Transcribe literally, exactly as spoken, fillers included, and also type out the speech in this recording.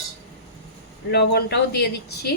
লবণটাও দিয়ে দিচ্ছি।